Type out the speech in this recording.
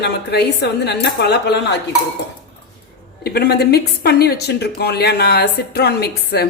நமக்கு ரைஸை வந்து நல்லா பளபளன்னு ஆக்கி கொடுக்கும். இப்போ நம்ம இந்த மிக்ஸ் பண்ணி வச்சுட்டு இருக்கோம் இல்லையா, நான் சிட்ரான் மிக்ஸ்.